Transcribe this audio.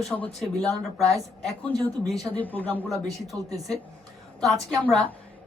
সব হচ্ছে বিলাল এন্টারপ্রাইজ। এখন যেহেতু বিয়ে শাদীর প্রোগ্রামগুলো বেশি চলতেছে, তো আজকে আমরা